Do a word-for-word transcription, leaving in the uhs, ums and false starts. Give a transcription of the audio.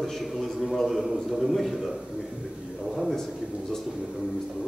Що коли знімали, ну, зняли Мехіда, Мехід такий афганець, який був заступником міністра.